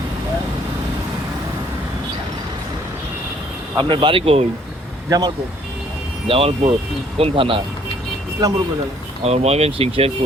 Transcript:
আপনার বাড়ি কই? জামালপুর। জামালপুর কোন থানা? ইসলামপুর উপজেলা। আমার ময়মনসিংহ শেরপুর।